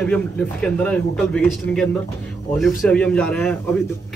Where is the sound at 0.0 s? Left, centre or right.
Centre.